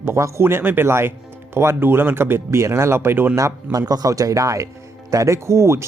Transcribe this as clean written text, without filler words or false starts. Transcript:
บอกว่าคู่นี้ไม่เป็นไร เพราะว่าดูแล้วมันก็เบียดเบียดนะเราไปโดนนับมันก็เข้าใจได้ แต่ได้คู่